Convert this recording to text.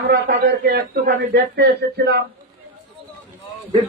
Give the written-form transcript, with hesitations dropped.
আমরা তাদেরকে একটুখানি দেখতে এসেছিলাম।